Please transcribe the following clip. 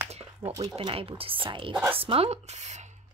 what we've been able to save this month.